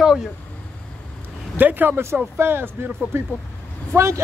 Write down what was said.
Show you. They coming so fast, beautiful people. Frank.